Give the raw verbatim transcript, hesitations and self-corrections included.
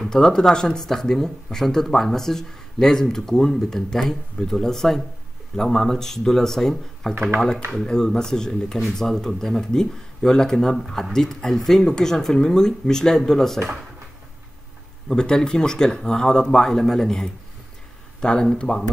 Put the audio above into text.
ال interrupt ده عشان تستخدمه، عشان تطبع ال message، لازم تكون بتنتهي ب dollar sign. لو ما عملتش ال dollar sign هيطلع لك ال error message اللي كانت ظهرت قدامك دي، يقول لك ان أنا عديت ألفين location في ال memory مش لاقي ال dollar sign، وبالتالي في مشكلة، أنا هقعد اطبع إلى ما لا نهاية. تعالى نطبع.